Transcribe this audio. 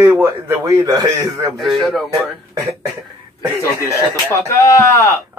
The winner is Hey, shut up, Martin. He told you to shut the fuck up.